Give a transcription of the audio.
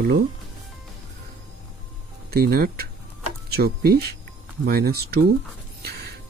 3 8 24 minus 2।